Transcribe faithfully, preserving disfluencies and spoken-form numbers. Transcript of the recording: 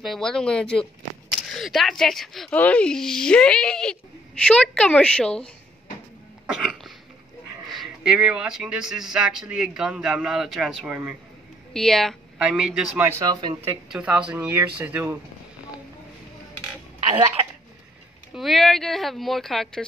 But what I'm gonna do? That's it. Oh yay! Short commercial. If you're watching this, this is actually a Gundam, not a Transformer. Yeah. I made this myself and took two thousand years to do. We are gonna have more characters.